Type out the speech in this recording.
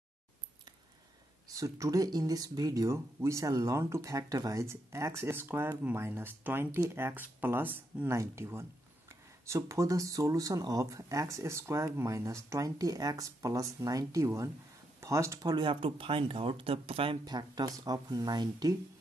So today in this video we shall learn to factorize x square minus 20x plus 91. So for the solution of x square minus 20x plus 91, first of all we have to find out the prime factors of 91.